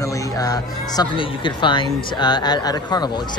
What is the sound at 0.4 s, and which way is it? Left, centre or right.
Speech, centre.